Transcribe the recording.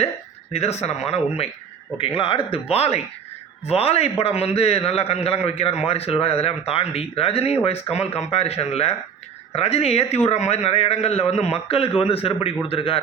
நிதர்சனமான உண்மை. ஓகேங்களா? அடுத்து வாழை படம் வந்து நல்லா கண்கலங்க வைக்கிறார் மாரி செல்வராஜ். அதெல்லாம் தாண்டி ரஜினி வைஸ் கமல் கம்பேரிஷனில் ரஜினி ஏற்றி விடுற மாதிரி நிறைய இடங்கள்ல வந்து மக்களுக்கு வந்து செருப்படி கொடுத்துருக்கார்.